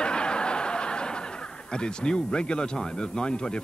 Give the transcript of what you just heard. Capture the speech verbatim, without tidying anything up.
At its new regular time of nine twenty-five.